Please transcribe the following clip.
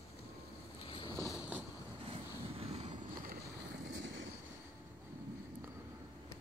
(no speech)